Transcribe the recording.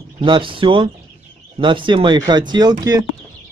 На все мои хотелки.